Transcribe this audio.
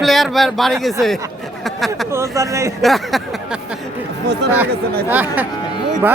Player বাড়ি গেছে।